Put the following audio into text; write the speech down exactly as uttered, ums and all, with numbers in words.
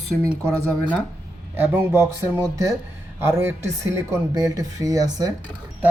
Swimming করা যাবে না। এবং বক্সের মধ্যে আরও একটি silicon belt free আছে।